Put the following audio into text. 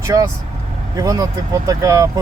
Час. І вона, типу, така.